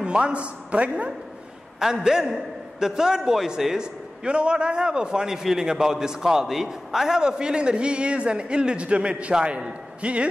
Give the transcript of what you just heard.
Months pregnant? And then the third boy says, you know what, I have a funny feeling about this Qaadhi. I have a feeling that he is an illegitimate child.